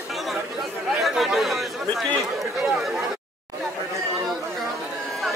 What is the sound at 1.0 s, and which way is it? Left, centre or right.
Chatter, centre.